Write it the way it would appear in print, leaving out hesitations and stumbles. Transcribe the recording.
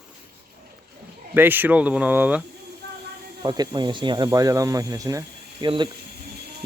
5 yıl oldu buna alalı. Paket makinesi, yani balyalama makinesine. Yıllık.